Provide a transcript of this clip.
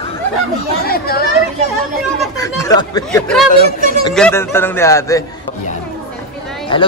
Grabe. Grabe. Ang ganda ng tanong ni ate. Yan. Hello.